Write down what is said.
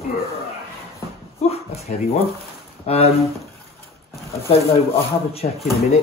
Ooh, that's a heavy one. I don't know, I'll have a check in a minute.